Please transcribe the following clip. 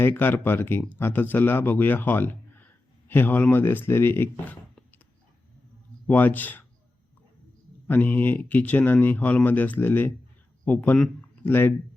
आहे car parking. आता चला बघूया हॉल. हे हॉलमध्ये असलेली एक वाज आणि हे किचन आणि हॉलमध्ये असलेले ओपन लाईट.